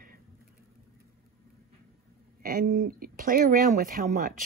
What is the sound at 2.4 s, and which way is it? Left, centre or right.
Speech, right.